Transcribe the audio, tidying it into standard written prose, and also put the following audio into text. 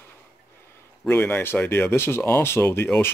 Really nice idea. This is also the